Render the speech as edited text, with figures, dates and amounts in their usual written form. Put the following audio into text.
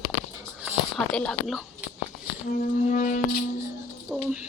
হাতে লাগলো। তো।